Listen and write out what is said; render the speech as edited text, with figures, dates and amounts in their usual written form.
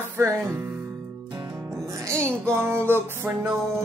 Friend, and I ain't gonna look for no.